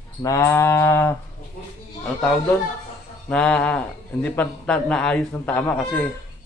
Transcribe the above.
Na ano tawag doon? Na hindi pa naayos ng tama kasi.